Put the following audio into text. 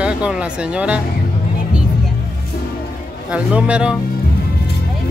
Acá con la señora Leticia. Al número.